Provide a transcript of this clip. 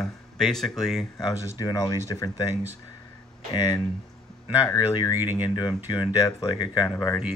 Basically, I was just doing all these different things and not really reading into them too in depth, like I kind of already